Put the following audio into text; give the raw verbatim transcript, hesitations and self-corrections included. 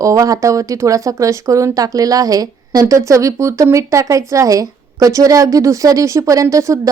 ओवा हातावरती थोडासा क्रश करून टाकलेला आहे. नंतर चवीपुरतं मीठ टाकायचं आहे. कचोऱ्या अगदी दुसऱ्या दिवशीपर्यंत सुद्धा.